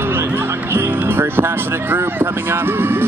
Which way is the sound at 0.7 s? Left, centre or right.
Right.